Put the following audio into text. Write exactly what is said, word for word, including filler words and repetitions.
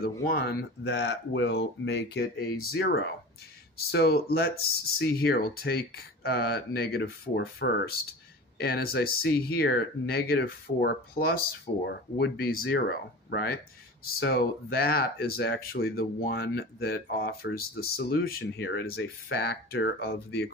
The one that will make it a zero. So let's see here. We'll take uh, negative four first. And as I see here, negative four plus four would be zero, right? So that is actually the one that offers the solution here. It is a factor of the